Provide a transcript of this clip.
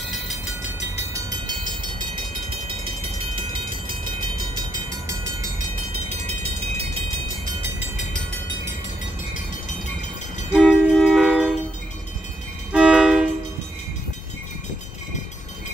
(no speech)